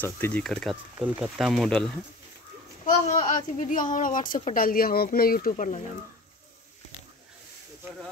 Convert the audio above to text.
शक्ति जी कलकत्ता मॉडल है। हाँ, अथी वीडियो हमारा व्हाट्सएप पर डाल दिया, हम अपने यूट्यूब पर लगा।